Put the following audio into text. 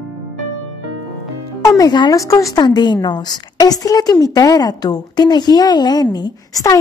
Ο Μεγάλος Κωνσταντίνος έστειλε τη μητέρα του, την Αγία Ελένη, στα